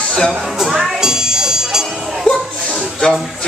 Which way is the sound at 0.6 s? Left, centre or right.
Centre.